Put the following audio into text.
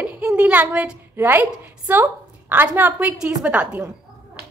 Hindi language, right? So आज मैं आपको एक चीज़ बताती हूँ।